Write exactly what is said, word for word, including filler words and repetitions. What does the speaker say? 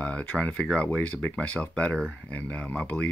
Uh, trying to figure out ways to make myself better, and um, I believe.